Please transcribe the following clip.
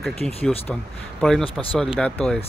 Aquí en Houston. Por ahí nos pasó el dato.